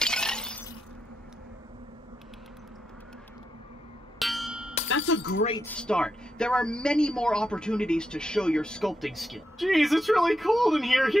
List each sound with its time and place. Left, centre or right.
0.0 s shatter: centre
4.2 s a sound: centre
4.8 s music: left
5.6 s speech: centre